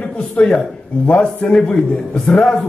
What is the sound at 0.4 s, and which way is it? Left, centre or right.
A man's voice, centre.